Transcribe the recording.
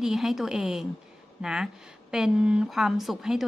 ดีให้ตัวเองนะ เป็นความสุขให้ตัว